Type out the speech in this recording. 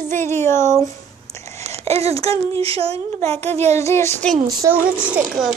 Video. It is going to be showing the back of this thing, so let's take a look.